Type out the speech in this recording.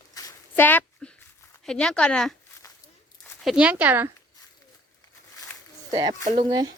แซ่บ เห็นยังก่อนนะ เห็นยังแกนะ แซ่บปะลุงเอ้ย